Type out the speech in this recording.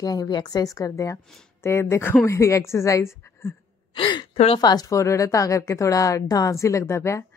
کہ اسیں وی ایکسرسائز کردے ہاں۔ تے دیکھو میری ایکسرسائز تھوڑا فاسٹ فارورڈ ہے، تاں کر کے تھوڑا ڈانس ہی لگدا پیا۔